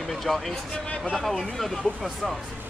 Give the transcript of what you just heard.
Met jou eens is. Maar dan gaan we nu naar de boek van Psalms.